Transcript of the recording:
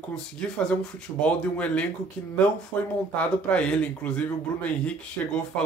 Conseguir fazer um futebol de um elenco que não foi montado para ele. Inclusive o Bruno Henrique chegou falando.